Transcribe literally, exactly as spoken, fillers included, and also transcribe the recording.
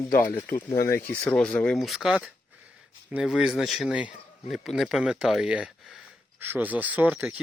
Далі тут в мене якийсь розовий мускат невизначений. Не, не пам'ятаю я, що за сорт, який.